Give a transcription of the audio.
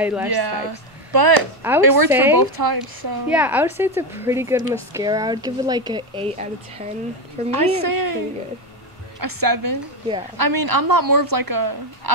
Eyelash types. But it works for both types, so. Yeah, I would say it's a pretty good mascara. I would give it like an 8 out of 10. For me, it's pretty good. A 7? Yeah. I mean, I'm not more of like a...